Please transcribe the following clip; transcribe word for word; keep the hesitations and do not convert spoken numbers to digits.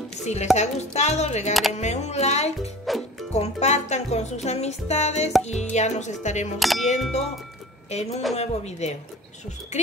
Si les ha gustado, regálenme un like, compartan con sus amistades y ya nos estaremos viendo en un nuevo video. Suscríbanse.